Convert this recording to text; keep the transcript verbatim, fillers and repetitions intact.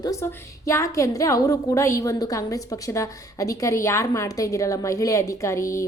So ಯಾಕೆ ಅಂದರೆ ಅವರು ಕೂಡ ಈ ಒಂದು ಕಾಂಗ್ರೆಸ್ ಪಕ್ಷದ ಅಧಿಕಾರಿ ಯಾರು ಮಾಡ್ತಾ ಇದ್ದೀರಲ್ಲ, ಮಹಿಳೆ ಅಧಿಕಾರಿ.